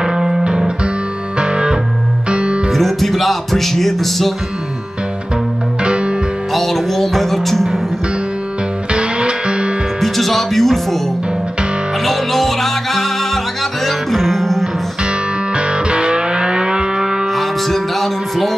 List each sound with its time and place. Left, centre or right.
0.0 s music: centre
1.4 s music: right
2.7 s music: centre
5.9 s music: right
6.5 s music: centre
8.9 s music: right
9.9 s speech: centre
12.0 s music: centre
15.5 s music: right
17.4 s music: centre